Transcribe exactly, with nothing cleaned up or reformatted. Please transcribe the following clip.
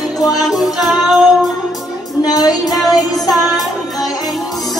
Quảng cao, nơi nơi sáng ngời ánh.